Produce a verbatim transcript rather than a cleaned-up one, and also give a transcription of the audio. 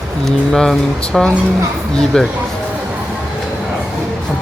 이만 천이백.